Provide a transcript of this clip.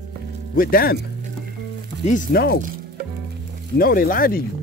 With them. These, no. No, they lied to you.